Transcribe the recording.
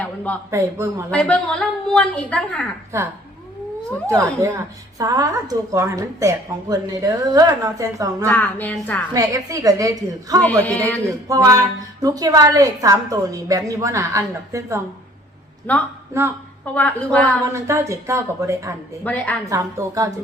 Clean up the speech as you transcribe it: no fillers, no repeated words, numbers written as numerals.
วมันบอก ไปเบิ่งหมอลำ ไปเบิ่งหมอลำม่วนอีกต่างหาก ค่ะ สุดยอดเลยค่ะสาธุขอให้มันแตกของเพิ่นในเด้อเนาะแจนซองเนาะ จ้าแมนจ้า แม่ FC ก็ได้ถือเข้าก็สิได้ถือเพราะว่าหนูคิดว่าเลขสามตัวนี่แบบนี้บ่น่าอันดอกเส้นซอง เนาะ เนาะ เพราะว่าหรือว่า เพราะว่าวัน1979ก็บ่ได้อันเด้ บ่ได้อ่าน สามตัว